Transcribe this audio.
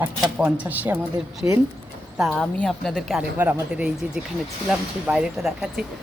1:50-এ আমাদের ট্রেন। তা আমি আপনাদেরকে আরেকবার আমাদের এই যে যেখানে ছিলাম সেই বাইরেটা দেখাচ্ছি।